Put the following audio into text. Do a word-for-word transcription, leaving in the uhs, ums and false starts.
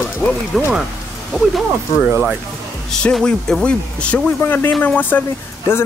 Like, what we doing? What we doing for real? Like, should we, if we, should we bring a Demon one seventy? Does it